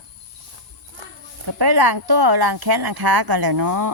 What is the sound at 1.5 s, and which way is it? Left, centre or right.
Speech, right.